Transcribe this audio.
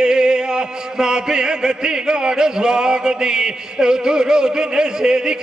ماپیاں گتی گاڑ سواگ دی، اترو دن سے۔